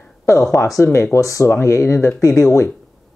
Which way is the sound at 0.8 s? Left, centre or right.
Left.